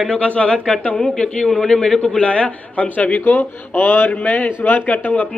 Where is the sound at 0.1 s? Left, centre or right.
Left.